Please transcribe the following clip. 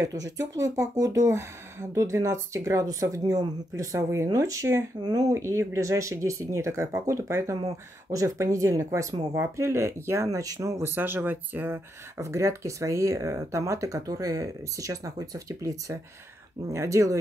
Уже теплую погоду, до 12 градусов днем, плюсовые ночи. Ну и в ближайшие 10 дней такая погода, поэтому уже в понедельник, 8 апреля, я начну высаживать в грядки свои томаты, которые сейчас находятся в теплице. Делаю